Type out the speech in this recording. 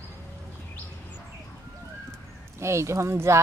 এইরকম।